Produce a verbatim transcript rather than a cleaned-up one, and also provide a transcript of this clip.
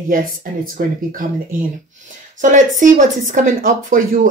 Yes, and it's going to be coming in. So let's see what is coming up for you.